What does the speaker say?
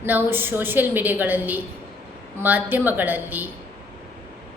ನಾವು ಸೋಷಿಯಲ್ ಮೀಡಿಯಾಗಳಲ್ಲಿ, ಮಾಧ್ಯಮಗಳಲ್ಲಿ.